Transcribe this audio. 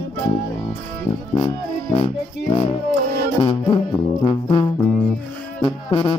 Gritar que te quiero, mujer consentida.